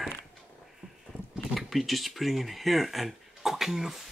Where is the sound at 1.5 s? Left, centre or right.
Centre.